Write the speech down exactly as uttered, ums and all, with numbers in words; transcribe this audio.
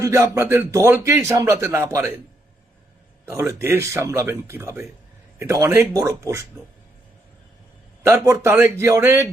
যদি আপনাদের দলকেই সামলাতে না পারেন, তাহলে দেশ সামলাবেন কিভাবে? এটা অনেক বড় প্রশ্ন। তারপর তারেক জিয়া অনেক।